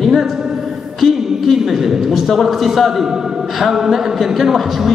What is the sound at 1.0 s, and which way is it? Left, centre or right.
A man's voice, centre.